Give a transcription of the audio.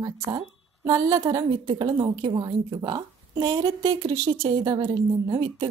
വച്ചാൽ നല്ല തരം വിത്തുകൾ നോക്കി വാങ്ങിക്കുക. നേരത്തെ കൃഷി ചെയ്തവരിൽ നിന്ന് വിത്ത്.